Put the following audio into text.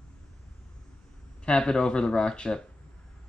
Tap it over the rock chip.